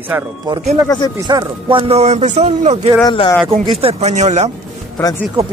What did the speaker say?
Pizarro. ¿Por qué la casa de Pizarro? Cuando empezó lo que era la conquista española, Francisco